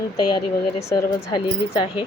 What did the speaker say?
तयारी वगैरे सर्व झालेलीच आहे.